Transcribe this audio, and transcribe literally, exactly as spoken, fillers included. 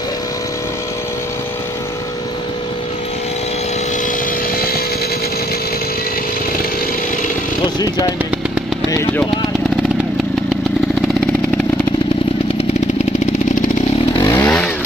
Così già è meglio.